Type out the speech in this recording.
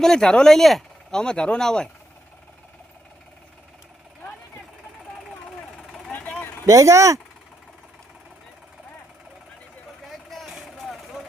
પેલી ધરો લઈ લે, આમાં ધરો ના હોય. બે જા.